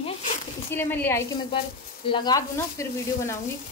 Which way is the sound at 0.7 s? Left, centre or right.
Centre.